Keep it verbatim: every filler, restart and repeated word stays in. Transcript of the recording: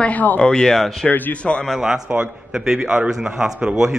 My health. Oh yeah, Sharers, you saw in my last vlog that baby Otter was in the hospital. Well, he's